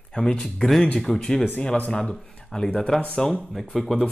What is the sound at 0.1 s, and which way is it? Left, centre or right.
Speech, centre.